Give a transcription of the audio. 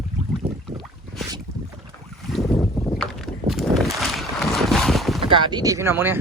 อากาศดีดีพี่น้องมึงเนี่ย